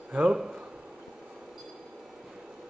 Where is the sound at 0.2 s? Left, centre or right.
Centre.